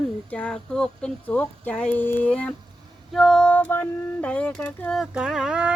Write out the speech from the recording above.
จากทุกข์เป็นสุขใจ อยู่บ่อนใดก็คือกั